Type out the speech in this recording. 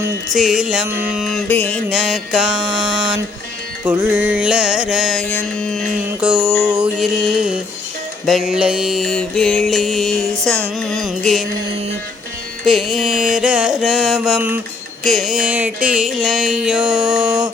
சிலம்பினகான் புள்ளரையன் கோயில் வெள்ளை விழி சங்கின் பேரரவம் கேட்டிலையோ.